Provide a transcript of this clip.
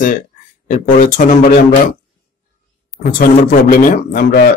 এরপরে 6 নম্বরে আমরা 6 নম্বর প্রবলেমে আমরা